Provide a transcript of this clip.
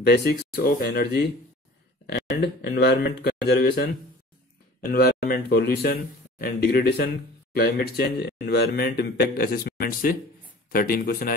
Basics of energy and environment conservation, environment pollution and degradation, climate change, environment impact assessment से 13 question.